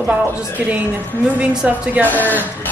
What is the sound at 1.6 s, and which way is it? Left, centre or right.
Speech, right.